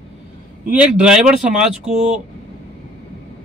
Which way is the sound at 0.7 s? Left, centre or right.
Centre.